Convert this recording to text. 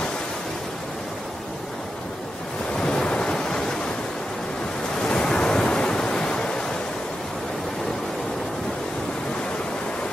(no speech)